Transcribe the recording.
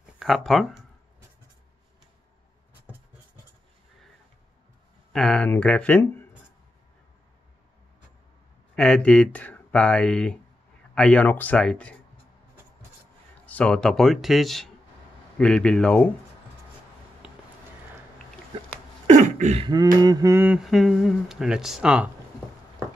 Copper and graphene added by iron oxide. So the voltage will be low. Let's.